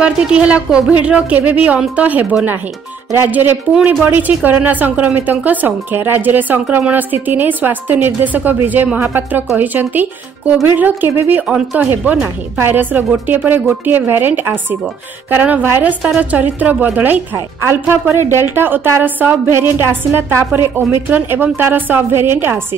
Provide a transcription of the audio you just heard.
ପରବର୍ତ୍ତୀଟି ହେଲା, କୋଭିଡର କେବେ ବି ଅନ୍ତ ହେବ ନାହିଁ। ରାଜ୍ୟରେ ପୁଣି ବଢ଼ିଛି କରୋନା ସଂକ୍ରମିତଙ୍କ ସଂଖ୍ୟା। ରାଜ୍ୟରେ ସଂକ୍ରମଣ ସ୍ଥିତି ନେଇ ସ୍ୱାସ୍ଥ୍ୟ ନିର୍ଦ୍ଦେଶକ ବିଜୟ ମହାପାତ୍ର କହିଛନ୍ତି, କୋଭିଡର କେବେ ବି ଅନ୍ତ ହେବ ନାହିଁ। ଭାଇରସର ଗୋଟିଏ ପରେ ଗୋଟିଏ ଭ୍ୟାରିଏଣ୍ଟ ଆସିବ, କାରଣ ଭାଇରସ ତାର ଚରିତ୍ର ବଦଳାଇଥାଏ। ଆଲଫା ପରେ ଡେଲ୍ଟା ଓ ତାର ସବ୍ ଭ୍ୟାରିଏଣ୍ଟ ଆସିଲା, ତାପରେ ଓମିକ୍ରନ୍ ଏବଂ ତାର ସବ୍ ଭ୍ୟାରିଏଣ୍ଟ ଆସିଛି।